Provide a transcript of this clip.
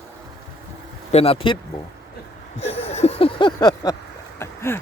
เป็นอาทิตย์บ่